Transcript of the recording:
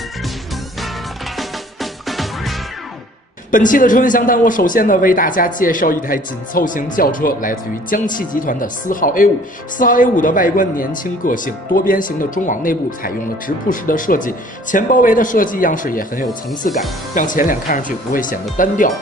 本期的车闻详谈，我首先呢为大家介绍一台紧凑型轿车，来自于江汽集团的思号 A5。思号 A5 的外观年轻个性，多边形的中网内部采用了直瀑式的设计，前包围的设计样式也很有层次感，让前脸看上去不会显得单调。